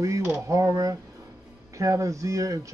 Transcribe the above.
Iwahara, Kazuya, and